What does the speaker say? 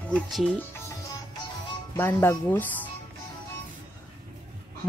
Gucci, bahan bagus.